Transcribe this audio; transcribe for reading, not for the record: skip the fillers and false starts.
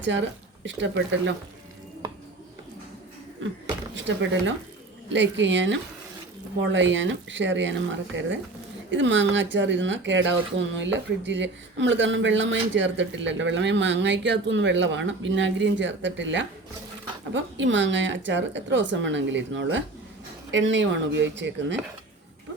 അച്ചാർ ഇഷ്ടപ്പെട്ടല്ലോ? ഇഷ്ടപ്പെട്ടല്ലോ? ലൈക്ക് ചെയ്യാനും ഫോളോ ചെയ്യാനും ഷെയർ ചെയ്യാനും മറക്കരുത്. ഇത് മാങ്ങ അച്ചാർ ഇരുന്നാൽ കേടാവത്തൊന്നുമില്ല. ഫ്രിഡ്ജിൽ നമ്മൾ കാരണം വെള്ളമയം ചേർത്തിട്ടില്ലല്ലോ. വെള്ളമയം മാങ്ങയ്ക്കകത്തൊന്നും വെള്ളമാണ്, വിനാഗിരിയും ചേർത്തിട്ടില്ല. അപ്പം ഈ മാങ്ങ അച്ചാർ എത്ര ദിവസം വേണമെങ്കിലും ഇരുന്നോളൂ. എണ്ണയുമാണ് ഉപയോഗിച്ചേക്കുന്നത്. അപ്പം.